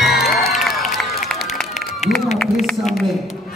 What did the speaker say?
Vieni appresso a me.